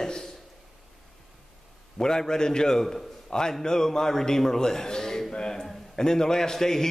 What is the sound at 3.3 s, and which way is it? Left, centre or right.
A man's voice, left.